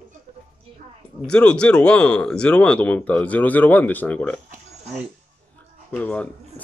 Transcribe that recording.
001、01やと思ったら001でしたね、これ。はい。これは。